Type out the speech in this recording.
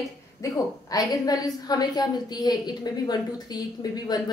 देखो, eigen values हमें क्या मिलती है? It may be 1 2 3, it may be 1।